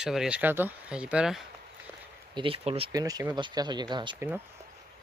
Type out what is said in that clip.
Ξεβαριές κάτω, εκεί πέρα, γιατί έχει πολλούς σπίνους και μήπως πιάσω και κανένα σπίνο.